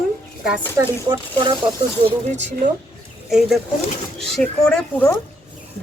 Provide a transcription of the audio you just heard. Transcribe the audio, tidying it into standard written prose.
গাছটা রিপোর্ট করা কত জরুরি ছিল। এই দেখুন, শেকড়ে পুরো।